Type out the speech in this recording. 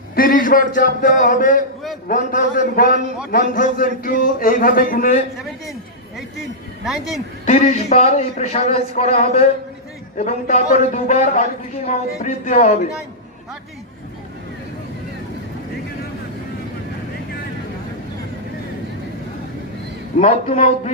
30 বার চাপ দেওয়া হবে, 1001, 1002 এইভাবে গুনে 30 বার এই প্রেসারাইজ করা হবে এবং তারপরে দুবার artificial mouth breathe দেওয়া হবে। Mouth to mouth.